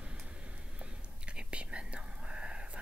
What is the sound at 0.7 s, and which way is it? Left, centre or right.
Whispering, centre.